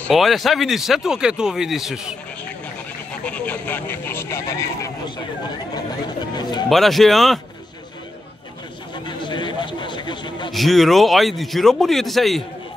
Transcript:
Olha, sai, Vinícius. É tu que é tu, Vinícius. Bora, Jean. Girou, olha, girou bonito isso aí.